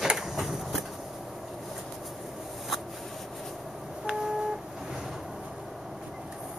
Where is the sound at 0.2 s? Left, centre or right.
Centre.